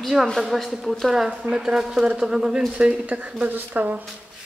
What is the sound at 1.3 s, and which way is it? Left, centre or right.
Speech, right.